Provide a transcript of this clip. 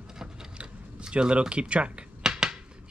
Let's do a little keep track.